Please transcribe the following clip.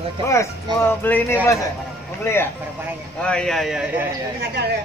Bos, mau beli ini, Bos? Mau beli ya? Oh iya.